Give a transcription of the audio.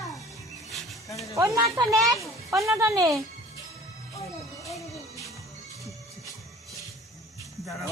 অন্য একটা নে, অন্যটা নে।